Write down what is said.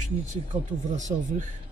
Miłośnicy kotów rasowych.